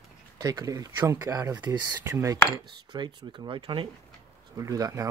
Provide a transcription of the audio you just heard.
Take a little chunk out of this to make it straight so we can write on it. So we'll do that now.